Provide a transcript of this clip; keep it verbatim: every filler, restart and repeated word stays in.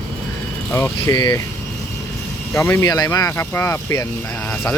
โอเค ก็ไม่มีอะไรมากครับ ก็เปลี่ยนอ่าสาร